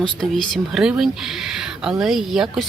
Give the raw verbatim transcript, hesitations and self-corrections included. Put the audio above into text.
дев'яносто вісім гривень, але якось.